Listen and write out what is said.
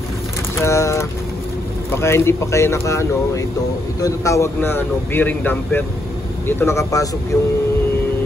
Sa baka hindi pa kayo naka ano, ito ang tawag na ano, bearing damper. Dito nakapasok yung